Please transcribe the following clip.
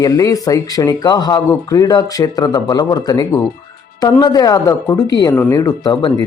ಶೈಕ್ಷಣಿಕ ಹಾಗೂ ಕ್ರೀಡಾ ಕ್ಷೇತ್ರದ ಬಲವರ್ಧನೆಗೂ ತನ್ನದೇ ಆದ ಕೊಡುಗೆಯನ್ನು ನೀಡುತ್ತಾ ಬಂದಿದೆ.